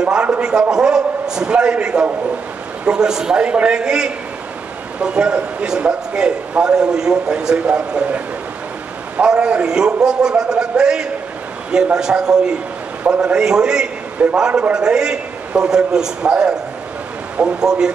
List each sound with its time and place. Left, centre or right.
0.0 s a man's voice: centre
9.2 s a man's voice: centre
14.7 s a man's voice: centre
17.6 s a man's voice: centre